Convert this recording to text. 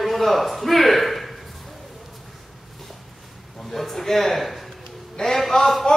Once again. Name of